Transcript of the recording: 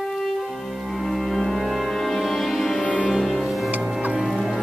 (no speech)